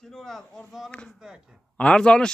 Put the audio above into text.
Kelaveradi, arzoni bizda aka. Arzoni.